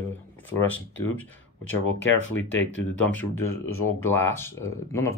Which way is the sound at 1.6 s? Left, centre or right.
Left.